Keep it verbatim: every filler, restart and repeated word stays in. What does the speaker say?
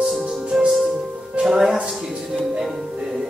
And trusting. Can I ask you to do anything?